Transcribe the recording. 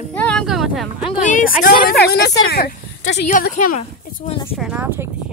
No, I'm going with him. I'm going with him. I said it first. I said it first. Joshua, you have the camera. It's Luna's turn. I'll take the camera.